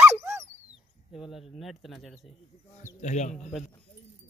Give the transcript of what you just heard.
اے والا نیٹ تے نہ چڑھسی۔ اچھا۔